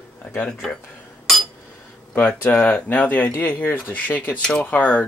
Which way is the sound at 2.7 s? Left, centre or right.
Left.